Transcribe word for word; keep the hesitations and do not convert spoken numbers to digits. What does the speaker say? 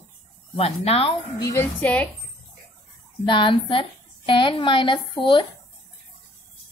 one. Now we will check the answer. ten minus four.